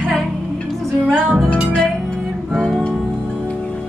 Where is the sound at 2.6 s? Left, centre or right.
Centre.